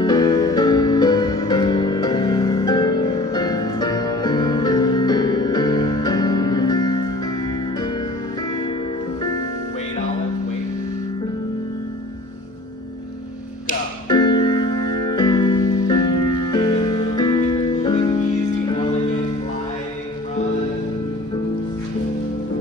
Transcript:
Wait, Olive, wait. Go. Keep it moving, keep it moving, easy, elegant, gliding run.